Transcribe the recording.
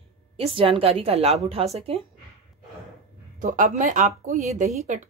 इस जानकारी का लाभ उठा सकें। तो अब मैं आपको ये दही कट